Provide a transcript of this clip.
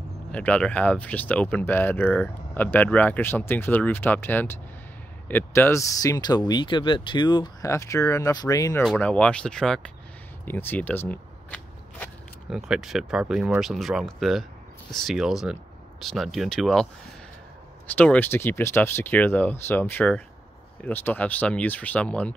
I'd rather have just the open bed or a bed rack or something for the rooftop tent. It does seem to leak a bit too after enough rain or when I wash the truck. You can see it doesn't quite fit properly anymore. Something's wrong with the seals and it's not doing too well. Still works to keep your stuff secure though, so I'm sure it'll still have some use for someone.